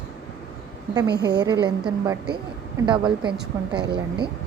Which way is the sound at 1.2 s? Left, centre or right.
Centre.